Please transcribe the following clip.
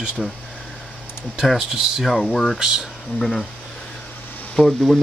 Just a test just to see how it works. I'm gonna plug the